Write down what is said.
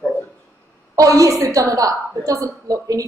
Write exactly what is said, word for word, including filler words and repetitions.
Cottage. Oh yes, they've done it up. It doesn't look anything.